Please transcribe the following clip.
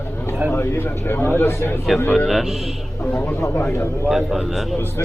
Kefaller. Kefaller.